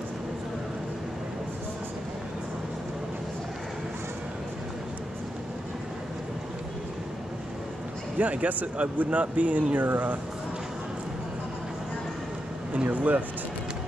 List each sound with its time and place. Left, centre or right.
8.2 s speech: right
12.8 s speech: right